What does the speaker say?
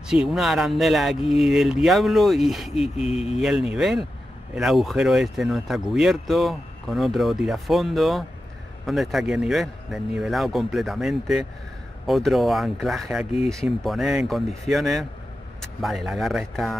Sí, una arandela aquí del diablo y el nivel. El agujero este no está cubierto, con otro tirafondo. ¿Dónde está aquí el nivel? Desnivelado completamente. Otro anclaje aquí sin poner, en condiciones. Vale, la garra está